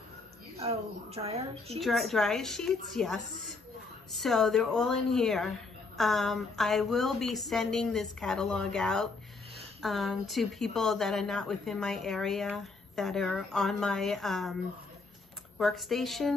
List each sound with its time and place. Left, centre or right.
0.6 s a woman's voice: centre
1.8 s speech: centre
15.6 s speech: centre